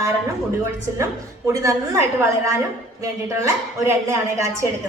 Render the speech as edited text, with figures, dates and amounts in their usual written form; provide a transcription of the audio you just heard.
താരനും മുടി കൊഴിച്ചിലിനും മുടി നന്നായിട്ട് വളരാനും വേണ്ടിയിട്ടുള്ള ഒരു എണ്ണയാണ് കാച്ചിയെടുക്കുന്നത്.